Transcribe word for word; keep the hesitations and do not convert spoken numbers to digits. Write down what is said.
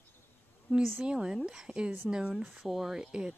New Zealand is known for its